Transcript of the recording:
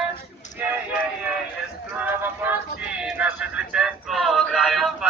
Je, je, je, jest królową Polski, nasze zwycięstwo grają.